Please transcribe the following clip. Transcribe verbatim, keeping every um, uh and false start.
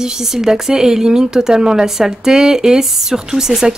Difficile d'accès et élimine totalement la saleté et surtout c'est ça qui